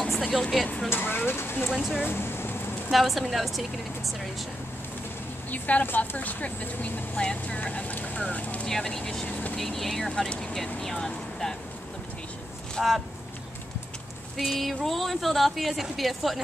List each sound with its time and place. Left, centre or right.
0.1 s a sound: centre
0.4 s speech: centre
0.9 s speech: left
1.7 s speech: centre
2.0 s a sound: left
2.9 s a woman's voice: centre
5.5 s speech: left
8.6 s speech: centre
9.2 s speech: left
9.6 s speech: centre
11.1 s vehicle: centre
12.8 s speech: centre
14.6 s speech: centre